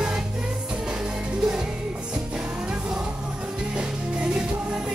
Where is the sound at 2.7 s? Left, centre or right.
Centre.